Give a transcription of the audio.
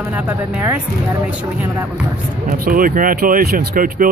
Coming up at Marist, we got to make sure we handle that one first. Absolutely. Congratulations, Coach Bill.